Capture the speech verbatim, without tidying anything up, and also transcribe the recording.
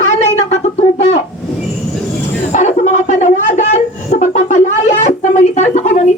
Hanay ng katutubo. Para sa mga panawagan sa pagpapalayas ng militar sa komunidad.